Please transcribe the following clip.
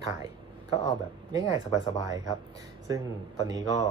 ถ่ายก็เอาแบบง่ายๆสบายๆครับ ซึ่งตอนนี้ก็